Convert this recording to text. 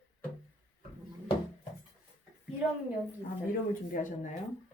미럼 여기 있어요. 아, 미럼을 준비하셨나요?